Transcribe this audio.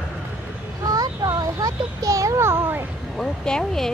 Hết rồi, hết chút chéo rồi. Ủa, chéo gì?